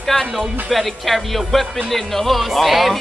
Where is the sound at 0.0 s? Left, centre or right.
Centre.